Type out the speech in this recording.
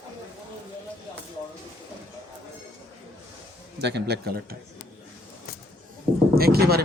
দেখেন ব্ল্যাক কালারটা একেবারে।